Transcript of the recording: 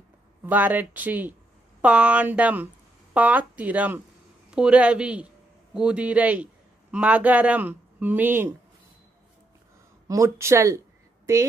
வறட்சி, பாண்டம் பாத்திரம், புரவி குதிரை, மகரம் மீன், முற்றல்.